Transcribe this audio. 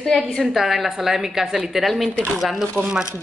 Estoy aquí sentada en la sala de mi casa, literalmente jugando con maquillaje.